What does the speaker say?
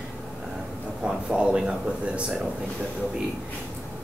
Upon following up with this, I don't think that there'll be